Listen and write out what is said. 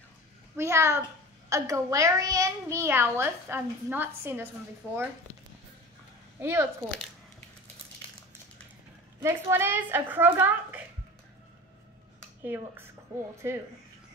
We have a Galarian Meowth. I've not seen this one before. And he looks cool. Next one is a Croagunk. He looks cool too.